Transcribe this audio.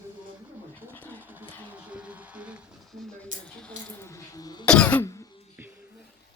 Olabilir ama çok büyük bir kısmının söylediklerinin ben gerçek olduğunu düşünüyorum.